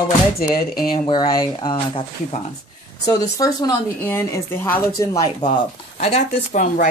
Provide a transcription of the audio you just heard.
What I did and where I got the coupons. So this first one on the end is the halogen light bulb. I got this from